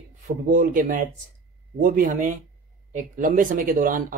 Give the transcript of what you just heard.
Football के match, वो भी हमें एक लंबे समय के दौरान।